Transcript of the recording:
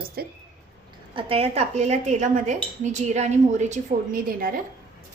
व्यवस्थित. आता या तापलेल्या तेलामध्ये मी जिरा आणि मोहरीची फोडणी देणार आहे.